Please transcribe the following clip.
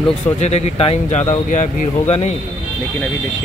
लोग सोचे थे कि टाइम ज़्यादा हो गया है, भीड़ होगा नहीं, लेकिन अभी देखिए।